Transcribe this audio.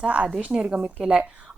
आदेश निर्गमित केलाय.